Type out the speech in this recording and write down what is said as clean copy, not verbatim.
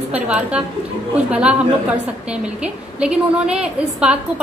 परिवार का कुछ भला हम लोग कर सकते हैं मिलके। लेकिन उन्होंने इस बात को।